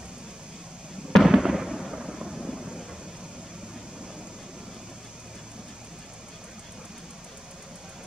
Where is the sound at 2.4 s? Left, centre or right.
Right.